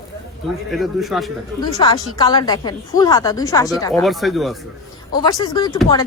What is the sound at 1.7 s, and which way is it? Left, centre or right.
Speech, centre.